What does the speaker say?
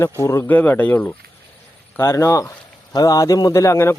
കുറുകെ വിടയുള്ളൂ. കാരണം അത് ആദ്യം മുതൽ അങ്ങനെ.